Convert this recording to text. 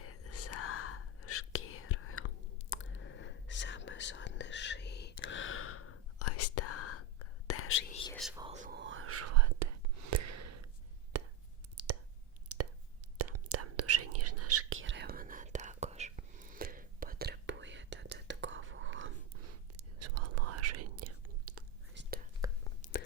За шкірою, саме зони шиї, ось так, теж її зволожувати. Там дуже ніжна шкіра, і вона також потребує додаткового зволоження. Ось так.